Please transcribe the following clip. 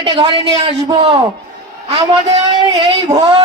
ঘরে নিয়ে আসবো। আমাদের এই ভোট।